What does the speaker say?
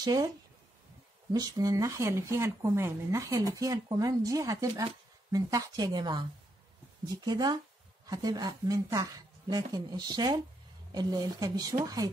الشال مش من الناحية اللي فيها الكمام، الناحية اللي فيها الكمام دي هتبقى من تحت يا جماعة، دي كده هتبقى من تحت، لكن الشال الكابيشو.